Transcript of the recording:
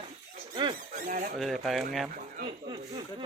ก็จะได้พายงามๆ